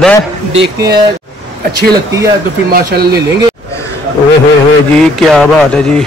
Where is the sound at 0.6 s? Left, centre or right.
Right.